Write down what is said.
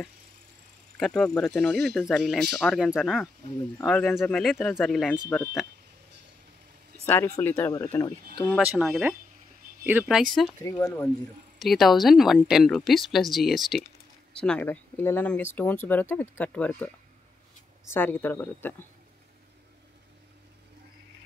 Cut work ಬರುತ್ತೆ ನೋಡಿ with zari lines. ಆರ್ಗ್ಯಾನ್ಸನಾ? ಆರ್ಗ್ಯಾನ್ಸ ಮೇಲೆ ಈ ಥರ ಝರಿ ಲೈನ್ಸ್ ಬರುತ್ತೆ. ಸ್ಯಾರಿ ಫುಲ್ ಈ ಥರ ಬರುತ್ತೆ ನೋಡಿ, ತುಂಬ ಚೆನ್ನಾಗಿದೆ. ಇದು price? 3110. ₹3110 plus GST. ಚೆನ್ನಾಗಿದೆ. ಇಲ್ಲೆಲ್ಲ ನಮಗೆ ಸ್ಟೋನ್ಸ್ ಬರುತ್ತೆ with cut work. Sari ಈ ಥರ ಬರುತ್ತೆ.